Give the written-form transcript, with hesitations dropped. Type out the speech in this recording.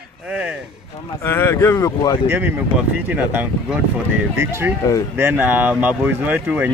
Game imekuwaje? Game imekuwa fiti na thank God for the victory. Then maboys wetu wenye.